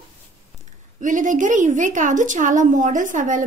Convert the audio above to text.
వీళ్ళ దగ్గర ఇవే కాదు, చాలా మోడల్స్ అవైలబుల్.